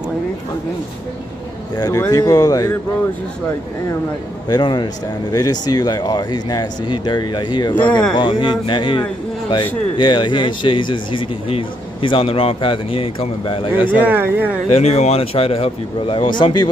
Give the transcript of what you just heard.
Way they fucking. Yeah, dude, people like it, bro, it's just like, damn, like they don't understand it. They just see you like, oh, he's nasty, he dirty, like he a fucking bum, he like, yeah, like he ain't shit. He's just he's on the wrong path and he ain't coming back. Like that's they don't even want to try to help you, bro. Like, well, some people.